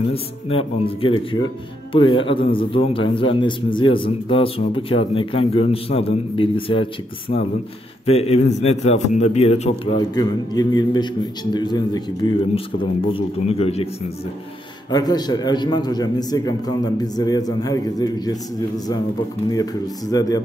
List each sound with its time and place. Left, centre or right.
0.1 s a man's voice: left
14.9 s a man's voice: centre
19.5 s a man's voice: centre